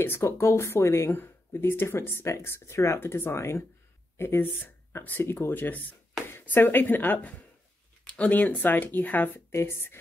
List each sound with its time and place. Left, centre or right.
0.0 s speech: left